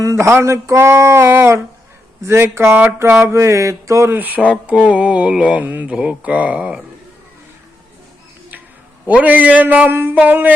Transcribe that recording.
সন্ধান কর, যে কাটাবে তোর সকল অন্ধকার। ওরে এ নাম বলে।